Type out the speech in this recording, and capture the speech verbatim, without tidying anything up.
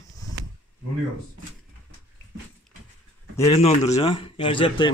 Donuyoruz. Derin dondurucu ha. Ercep dayım.